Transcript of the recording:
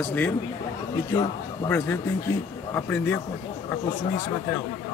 Brasileiro e que o brasileiro tem que aprender a consumir esse material.